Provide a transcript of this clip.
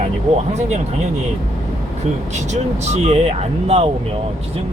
아니고 항생제는 당연히 그 기준치에 안 나오면 기준.